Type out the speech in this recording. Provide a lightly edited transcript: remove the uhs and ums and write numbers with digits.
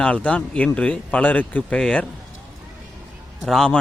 அதனால்தான் இன்று பலருக்கு பெயர்.